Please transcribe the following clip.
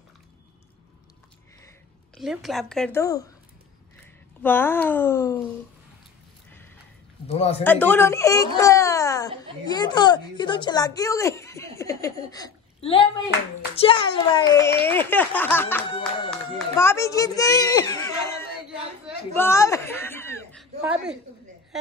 ले क्लैप कर दो। वाह, दोनों नहीं एक। ये तो चालाकी हो गई। ले भाई चल भाई, भाभी जीत गई। भाभी।